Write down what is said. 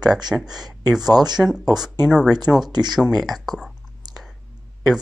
Traction, avulsion of inner retinal tissue may occur.